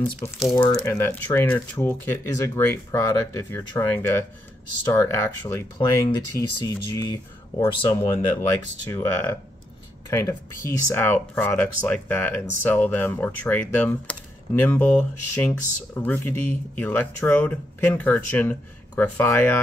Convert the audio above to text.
Before, and that trainer toolkit is a great product if you're trying to start actually playing the TCG, or someone that likes to kind of piece out products like that and sell them or trade them. Nimble, Shinx, Rookidee, Electrode, Pincurchin, Grafaiai,